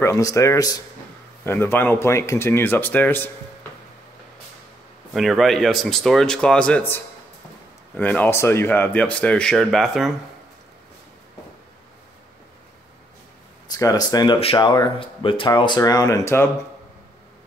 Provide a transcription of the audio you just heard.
On the stairs, and the vinyl plank continues upstairs. On your right, you have some storage closets, and then also you have the upstairs shared bathroom. It's got a stand-up shower with tile surround and tub.